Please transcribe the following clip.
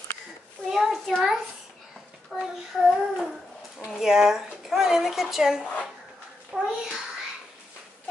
We are just going home. Yeah, come on in the kitchen. We are.